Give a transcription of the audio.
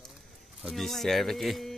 Observa que.